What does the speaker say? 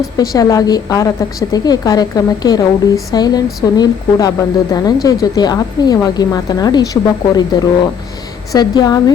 Special ಆಗಿ ಆರತಕ್ಷತೆಗೆ ಕಾರ್ಯಕ್ರಮಕ್ಕೆ rowdy silent Sunil ಕೂಡ ಬಂದು ಧನಂಜಯ್ ಜೊತೆ ಆತ್ಮೀಯವಾಗಿ ಮಾತನಾಡಿ ಶುಭ ಕೋರಿದ್ದರು. ಸದ್ಯ ಆ.